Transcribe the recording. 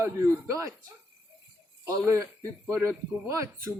Дать, але підпорядкувати цю.